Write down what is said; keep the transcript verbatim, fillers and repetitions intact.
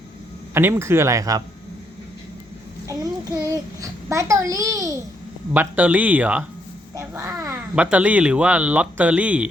อันนี้มันคืออะไรครับ อันนั้นมันคือแบตเตอรี่ แบตเตอรี่เหรอ แต่ว่า แบตเตอรี่หรือว่าลอตเตอรี่